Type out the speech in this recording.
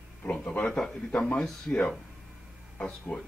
Pronto, agora ele está mais fiel às cores.